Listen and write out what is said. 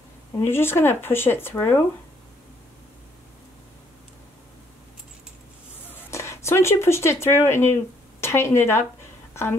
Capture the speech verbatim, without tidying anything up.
And you're just gonna push it through. So once you pushed it through and you tighten it up, um,